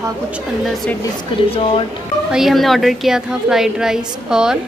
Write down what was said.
कुछ अंदर से डिस्क रिजॉर्ट। और ये हमने ऑर्डर किया था फ्राइड राइस और।